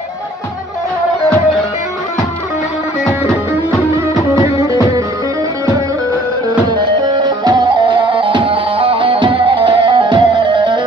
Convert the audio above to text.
(no speech)